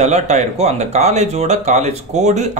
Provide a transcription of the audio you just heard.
Allot ஆயிருக்கோ அந்த காலேஜோட college கோடு.